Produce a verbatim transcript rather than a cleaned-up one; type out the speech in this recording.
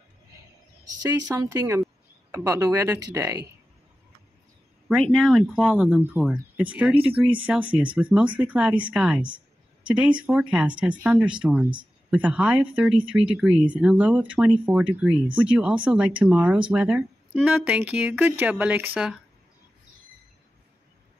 Say something about the weather today. Right now in Kuala Lumpur, it's thirty Yes. degrees Celsius with mostly cloudy skies. Today's forecast has thunderstorms, with a high of thirty-three degrees and a low of twenty-four degrees. Would you also like tomorrow's weather? No, thank you. Good job, Alexa.